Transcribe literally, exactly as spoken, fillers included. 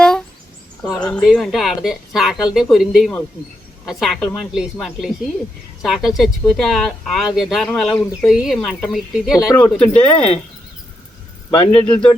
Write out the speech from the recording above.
కొరందెయ్యం అంటే ఆడదే, సాకలదే కొరిందెయ్యం అవుతుంది. ఆ సాకలు మంటలు వేసి మంటలేసి సాకలు చచ్చిపోతే ఆ- ఆ విధానం అలా ఉండిపోయి మంట మిట్టిది అలా. కుప్పను వస్తుంటే బండెట్లతో.